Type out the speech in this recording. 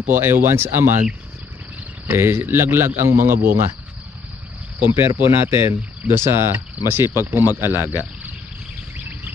Po ay once a month, eh, laglag ang mga bunga. Compare po natin do sa masipag pong mag-alaga.